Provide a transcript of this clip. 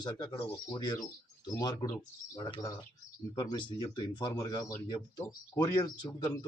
సరికి అక్కడ ఒక కోరియరు దుర్మార్గుడు వాడు అక్కడ ఇన్ఫర్మేషన్ చెప్తూ ఇన్ఫార్మర్గా వాడు చెప్తూ కొరియర్ చురుకుదనంతో.